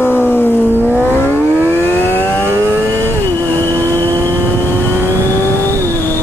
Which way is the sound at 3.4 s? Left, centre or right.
Left.